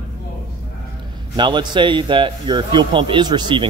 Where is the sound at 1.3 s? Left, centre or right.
Centre.